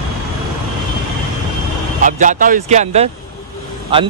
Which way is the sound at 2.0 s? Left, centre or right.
Right.